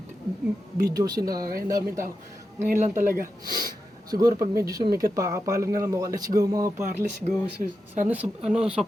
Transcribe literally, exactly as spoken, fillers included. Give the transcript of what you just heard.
video kasi nakakaya. Ang daming tao. Ngayon lang talaga. Siguro pag medyo sumikat pa, kapalan na lang mukha. Let's go mga par, let's go. So, sana, sub- ano,